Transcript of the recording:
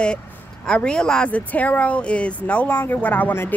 I realized the tarot is no longer what I want to do.